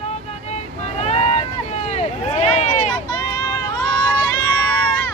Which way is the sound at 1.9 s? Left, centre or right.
Left.